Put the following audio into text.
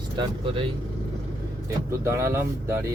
Start করেই একটু দাঁড়ালাম, দাঁড়িয়ে।